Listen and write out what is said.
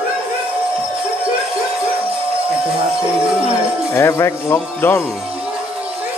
Efek lockdown.